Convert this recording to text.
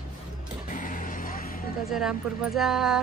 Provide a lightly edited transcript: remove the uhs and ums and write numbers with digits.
यता चाहिँ रामपुर बजार।